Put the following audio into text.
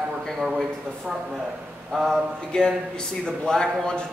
Working our way to the front neck. Again, you see the black longitudinal.